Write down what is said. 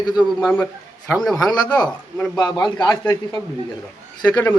কিন্তু মানে সামনে ভাঙলা তো, মানে বাঁধকে আস্তে আস্তে সব ডুবে গেছিল সেকেন্ডের।